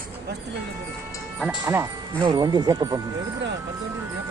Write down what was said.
அண்ணா அண்ணா இன்னொரு வண்டியை சேர்க்க பண்ணு.